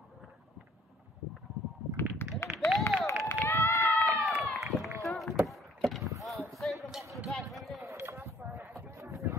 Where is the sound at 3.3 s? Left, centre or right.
Left.